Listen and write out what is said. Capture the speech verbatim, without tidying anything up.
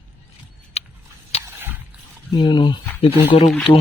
Yun oh, itong karugtong.